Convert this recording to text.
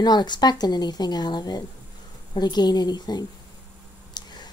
You're not expecting anything out of it or to gain anything.